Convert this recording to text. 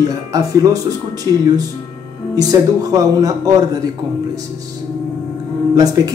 Afiló sus cuchillos y sedujo a una horda de cómplices. Las pequeñas.